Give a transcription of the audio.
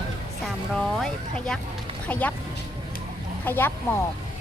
300พยับหมอก